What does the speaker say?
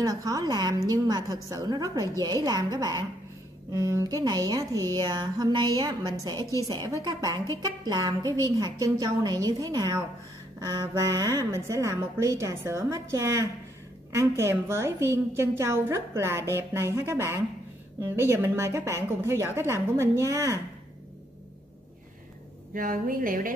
Là khó làm nhưng mà thật sự nó rất là dễ làm các bạn. Cái này á, thì hôm nay á, mình sẽ chia sẻ với các bạn cái cách làm cái viên hạt trân châu này như thế nào. Và mình sẽ làm một ly trà sữa matcha ăn kèm với viên trân châu rất là đẹp này ha các bạn. Bây giờ mình mời các bạn cùng theo dõi cách làm của mình nha. Rồi nguyên liệu để